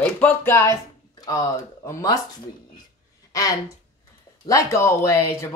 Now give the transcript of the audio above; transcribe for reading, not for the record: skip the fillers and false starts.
Great book, guys. A must read. And like always, your